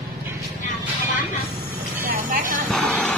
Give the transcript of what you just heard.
Nào, bánh hả? Rồi, bác hả?